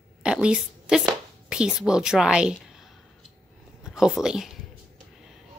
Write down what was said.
At least this piece will dry, hopefully.